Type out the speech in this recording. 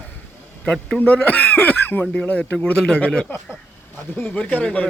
കട്ടുണ്ട വണ്ടികളെ ഏറ്റവും കൂടുതൽ ഉണ്ടാക്കില്ലേ? അതൊന്നും ഇവർക്കറിയണ്ട.